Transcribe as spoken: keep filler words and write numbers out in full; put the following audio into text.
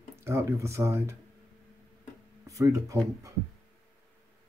Out the other side, through the pump.